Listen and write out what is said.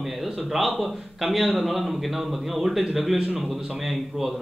கம்மியாகுது. So drop கம்மியாகிறதுனால நமக்கு என்ன ஆகும் பார்த்தீங்கன்னா வோல்டேஜ் ரெகுலேஷன் நமக்கு வந்து செமையாக இம்ப்ரூவ் ஆகுது.